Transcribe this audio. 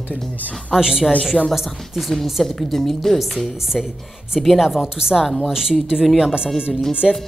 L'UNICEF. Ah, je suis ambassadrice de l'UNICEF depuis 2002. C'est bien avant tout ça. Moi, je suis devenue ambassadrice de l'UNICEF.